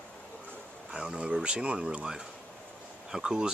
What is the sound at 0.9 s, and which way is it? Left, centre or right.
Speech, centre.